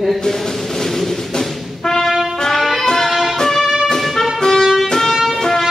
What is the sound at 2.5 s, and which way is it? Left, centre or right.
Music, centre.